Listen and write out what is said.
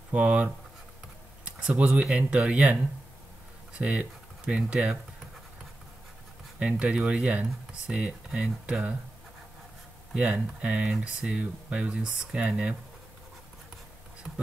For suppose we enter n, say printf enter your n, say enter n, and say by using scanf.